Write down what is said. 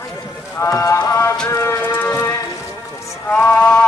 Ave.